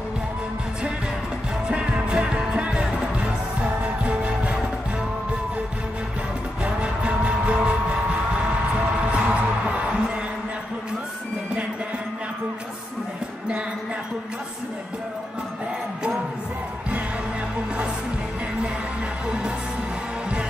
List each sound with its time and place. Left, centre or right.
1.7 s music: centre
6.6 s music: right
19.2 s music: centre